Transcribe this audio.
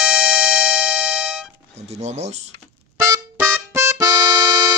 Continuamos.